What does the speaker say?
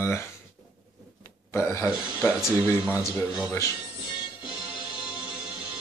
Better TV, mine's a bit rubbish.